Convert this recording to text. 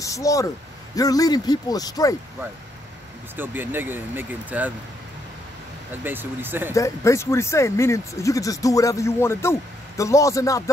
Slaughter. You're leading people astray. Right. You can still be a nigga and make it into heaven. That's basically what he's saying. That basically what he's saying, meaning you can just do whatever you want to do. The laws are not